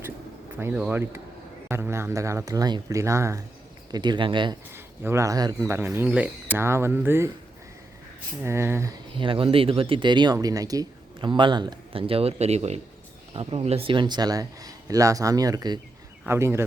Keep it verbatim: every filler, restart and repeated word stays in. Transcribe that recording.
பயந்து ஓடிட்டு பாருங்களேன். அந்த காலத்துலலாம் எப்படிலாம் கட்டியிருக்காங்க, எவ்வளோ அழகாக இருக்குன்னு பாருங்கள் நீங்களே. நான் வந்து எனக்கு வந்து இதை பற்றி தெரியும் அப்படின்னாக்கி ரொம்பலாம் இல்லை, தஞ்சாவூர் பெரிய கோயில், அப்புறம் உள்ள சிவன் சிலை, எல்லா சாமியும் இருக்குது அப்படிங்கிறது.